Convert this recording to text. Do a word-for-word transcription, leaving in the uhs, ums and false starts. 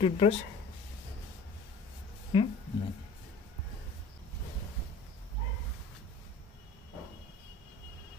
Toothbrush? नहीं।